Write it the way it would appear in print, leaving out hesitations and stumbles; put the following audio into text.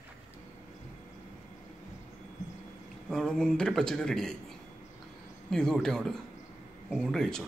നമ്മുടെ മുന്തിരി പച്ചടി റെഡിയായി. ഇനി ഇത് കൂട്ടി അങ്ങോട്ട് ഊണ് കഴിച്ചോളൂ.